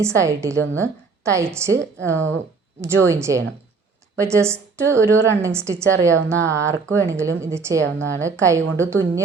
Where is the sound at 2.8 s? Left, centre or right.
Centre.